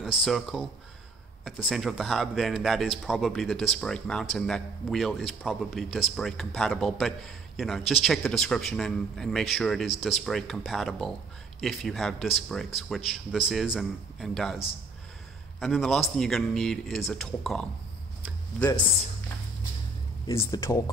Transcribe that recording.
A circle at the center of the hub, then that is probably the disc brake mount, and that wheel is probably disc brake compatible. But you know, just check the description and make sure it is disc brake compatible if you have disc brakes, which this is and does. And then the last thing you're going to need is a torque arm. This is the torque